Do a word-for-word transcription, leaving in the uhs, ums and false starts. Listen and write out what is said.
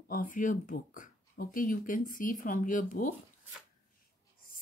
of your book. Okay, you can see from your book.